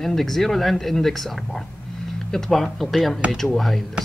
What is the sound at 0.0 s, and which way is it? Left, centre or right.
Speech, centre.